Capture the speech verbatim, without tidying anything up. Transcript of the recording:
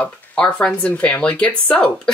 Our friends and family get soap.